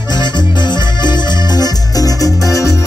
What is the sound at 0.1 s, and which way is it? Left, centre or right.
Accordion, left.